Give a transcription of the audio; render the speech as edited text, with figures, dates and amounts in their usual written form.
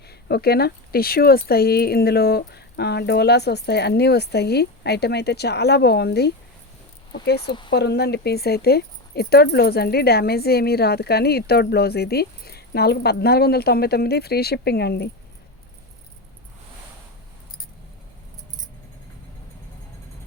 ఓకేనా? టిష్యూ వస్తాయి ఇందులో, డోలాస్ వస్తాయి, అన్నీ వస్తాయి. ఐటమ్ అయితే చాలా బాగుంది. ఓకే, సూపర్ ఉందండి పీస్ అయితే. వితౌట్ బ్లౌజ్ అండి, డ్యామేజ్ ఏమీ రాదు, కానీ వితౌట్ బ్లౌజ్ ఇది. 1499 ఫ్రీ షిప్పింగ్ అండి.